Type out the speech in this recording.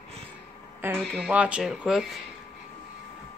And we can watch it quick.